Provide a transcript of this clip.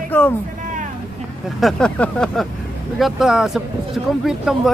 Come. We got Sukhumvit number.